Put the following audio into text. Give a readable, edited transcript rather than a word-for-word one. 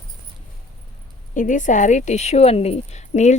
ఇది శారీ టిష్యూ అండి. నీల్.